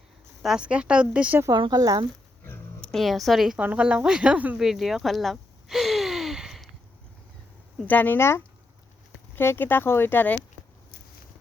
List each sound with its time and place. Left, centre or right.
0.4 s speech: centre
1.7 s speech: right
2.9 s a woman's voice: centre
3.6 s speech: centre
4.5 s a sound: centre
7.9 s speech: left